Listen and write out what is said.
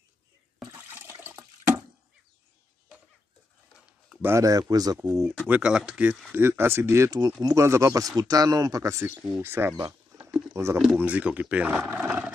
Baada ya kuweza kuweka lactic acid yetu, kumbuka unaweza kuwapa siku 5 mpaka siku 7. Unaweza kupumzika ukipenda.